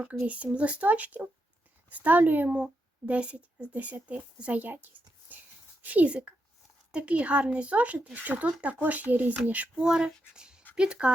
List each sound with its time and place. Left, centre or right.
0.3 s speech: centre